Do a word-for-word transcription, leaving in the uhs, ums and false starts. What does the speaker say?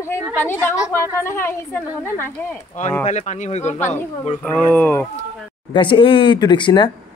সেই পানী ডাঙৰ হোৱাৰ কাৰণেহে আহিছে, নহ'লে নাহে। অ, সিফালে পানী হৈ গ'ল ন বৰষুণ। অ' গাইছে, এইটো দেখছি না?